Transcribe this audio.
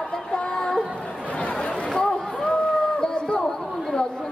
짠짠. 네, 또 많은 분들이 와주셨.